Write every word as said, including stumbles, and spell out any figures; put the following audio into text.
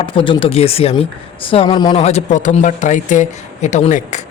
পর্যন্ত গিয়েছি আমি। সো আমার মনে হয় যে প্রথমবার ট্রাইতে এটা অনেক।